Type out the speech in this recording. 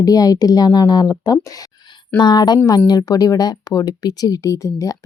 Ready ആയിട്ടില്ല എന്നാണ് അർത്ഥം. നാടൻ മഞ്ഞൾപ്പൊടി ഇവിടെ പൊടിപ്പിച്ച് കിട്ടിയിട്ടുണ്ട്.